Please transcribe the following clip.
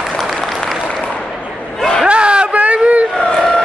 Yeah, baby!